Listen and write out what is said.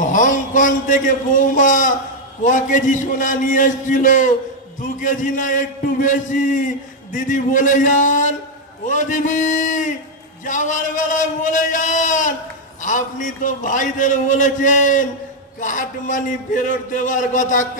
Hong Kong থেকে বৌমা ক কেজি সোনা নিয়ে এসেছিল? 2 কেজি না একটু বেশি? দিদি বলে যান, ও দিদি যাওয়ার বেলায় বলে যান, আপনি তো ভাইদের বলেছেন কাটমানি ফেরত দেওয়ার কথা।